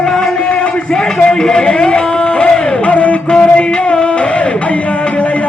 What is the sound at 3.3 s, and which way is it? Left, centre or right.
Music, left.